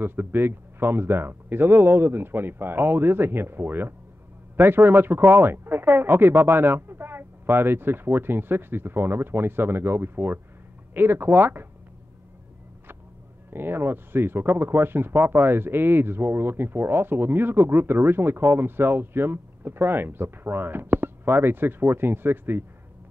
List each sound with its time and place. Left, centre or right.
0.0 s speech: right
13.5 s speech: right
18.1 s speech: right